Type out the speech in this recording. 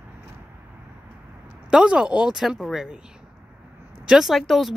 Those are all temporary. Just like those